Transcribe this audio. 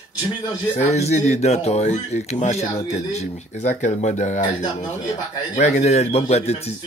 Jimmy Danger Se Ezili Dantò e ki mache nan tèt Jimmy. E sa kèl mande anraje konsa. Ou wè gen de lè li ban m pran ti.